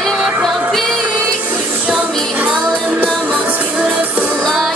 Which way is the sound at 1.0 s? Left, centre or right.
Right.